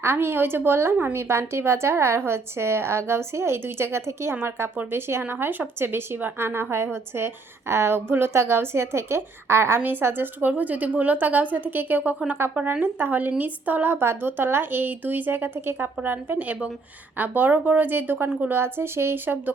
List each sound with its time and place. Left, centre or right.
0.0 s a woman's voice: right